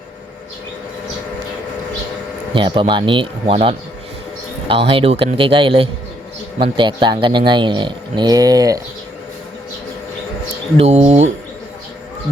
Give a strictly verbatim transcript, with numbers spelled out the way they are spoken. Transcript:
เนี่ยประมาณนี้หัวน็อต เอาให้ดูกันใกล้ๆเลย มันแตกต่างกันยังไงนี่ ดู